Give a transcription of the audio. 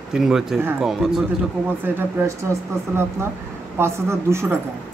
3 ভরিতে কম আছে। 3 ভরিতে একটু কম আছে। এটা প্রাইসটা আসতে আসলে আপনার 5200 টাকা।